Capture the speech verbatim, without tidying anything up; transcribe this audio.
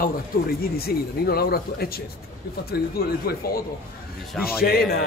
Lauro attore ieri sera, Nino Lauro attore, eh certo, io ho fatto vedere tu le tue foto diciamo di scena.